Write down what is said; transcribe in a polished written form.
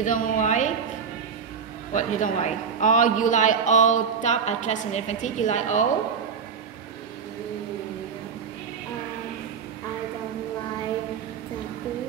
Don't like what you don't like? Or you like all dog attraction advantage? You like all? I don't like the.